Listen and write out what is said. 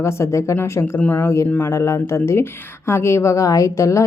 ಸದ್ಯಕ್ಕೆ ನಾವು ಶಂಕರಮನೆ ಒಳಗೆ ಏನು ಮಾಡಲ್ಲ ಅಂತಂದೀವಿ. ಹಾಗೆ ಇವಾಗ ಆಯ್ತಲ್ಲ.